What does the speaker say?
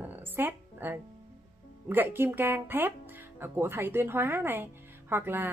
Set gậy kim cang thép của thầy Tuyên Hóa này, hoặc là.